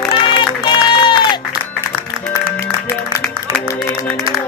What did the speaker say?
You brought me fame and